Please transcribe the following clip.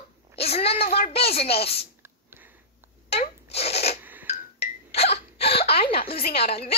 It's none of our business. I'm not losing out on this.